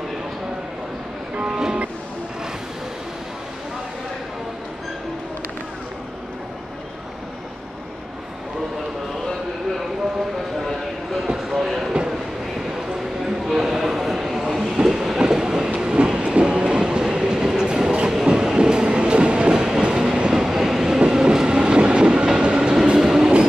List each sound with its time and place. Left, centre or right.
1.5 s music: right
11.5 s a sound: centre
13.5 s a sound: centre
14.6 s train: right
14.9 s train: centre
15.2 s train: right
19.5 s train: right
19.8 s train: right
20.3 s train: centre; by 22.8 s right
22.9 s train: centre